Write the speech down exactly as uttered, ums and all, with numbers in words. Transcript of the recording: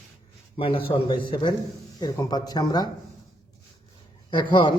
Minus one by seven এরকম পাচ্ছি আমরা। এখন।